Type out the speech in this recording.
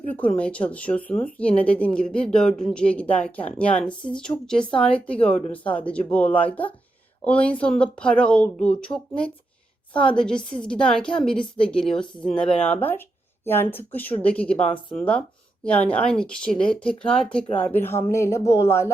Kurmaya çalışıyorsunuz. Yine dediğim gibi bir dördüncüye giderken. Yani sizi çok cesaretli gördüm sadece bu olayda. Olayın sonunda para olduğu çok net. Sadece siz giderken birisi de geliyor sizinle beraber. Yani tıpkı şuradaki gibi aslında. Yani aynı kişiyle tekrar tekrar bir hamleyle bu olaylar.